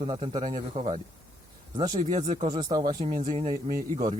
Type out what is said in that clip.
Tu na tym terenie wychowali. Z naszej wiedzy korzystał właśnie m.in. Igor.